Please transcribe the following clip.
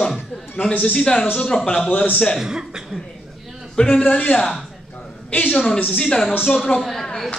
Nos necesitan a nosotros para poder ser. Pero en realidad, ellos nos necesitan a nosotros.